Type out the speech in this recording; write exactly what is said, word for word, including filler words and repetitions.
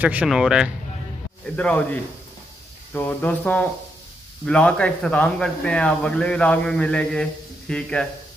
Construction हो रहा है। इधर आओ जी। तो दोस्तों व्लॉग का इख्तिताम करते हैं, आप अगले व्लॉग में मिलेंगे, ठीक है।